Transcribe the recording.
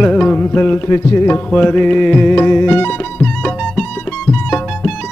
زلفې چې خورې.